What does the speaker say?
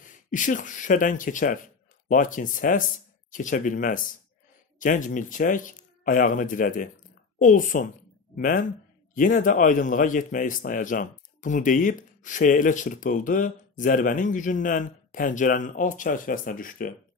İşıq şüşədən keçər, lakin səs keçə bilməz. Gənc milçək ayağını dirədi. Olsun, mən yenə də aydınlığa getməyi sınayacam. Bunu deyib şüşəyə elə çırpıldı, zərbənin gücündən pəncərənin alt çərçivəsinə düşdü.